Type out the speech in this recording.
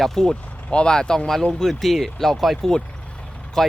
จะพูด เพราะว่าต้องมาลงพื้นที่เราค่อยพูด ค่อย